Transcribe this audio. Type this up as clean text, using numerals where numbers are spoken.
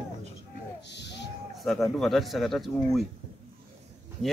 Saka ndobva tati, saka tati uuye.